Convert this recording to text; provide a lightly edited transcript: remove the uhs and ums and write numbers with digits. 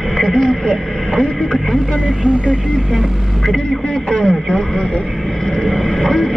続いて、高速埼玉新都心線下り方向の情報です。工事。